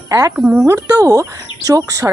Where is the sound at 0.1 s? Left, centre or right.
Right.